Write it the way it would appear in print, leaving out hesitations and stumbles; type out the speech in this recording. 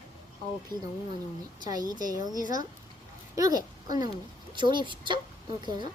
어우, 비 너무 많이 오네. 자, 이제 여기서 이렇게 꺼내봅니다. 조립 쉽죠? 이렇게 해서.